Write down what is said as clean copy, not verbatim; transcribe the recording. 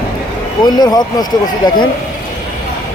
অন্যের হক নষ্ট করছে দেখেন।